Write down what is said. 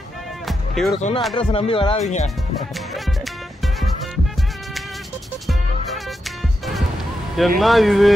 இவர் சொன்ன அட்ரஸ் நம்பி வராதீங்க. என்ன இது?